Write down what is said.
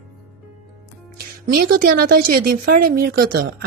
Mjekët janë ata që e dinë fare mirë këtë.